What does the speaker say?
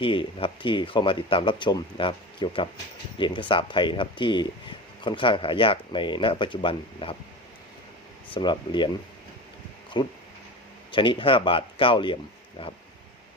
ที่นะครับที่เข้ามาติดตามรับชมนะครับ เกี่ยวกับเหรียญกระสาบไทยนะครับที่ค่อนข้างหายากในณปัจจุบันนะครับ สำหรับเหรียญ ครุฑ ชนิด 5 บาท 9 เหลี่ยมนะครับ